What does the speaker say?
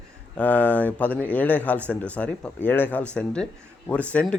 7.25 cent, sorry 7.25 cent. ஒரு send.